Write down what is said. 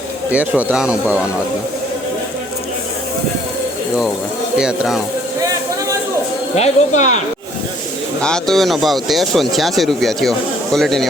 1393 ભાવવાનો આજનો. જો ભાઈ, 1393. આ તો એનો ભાવ 1386 રૂપિયા થયો. ક્વોલિટીની.